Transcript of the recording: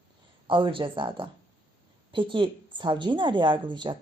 Ağır cezada. Peki savcıyı nerede yargılayacaklar?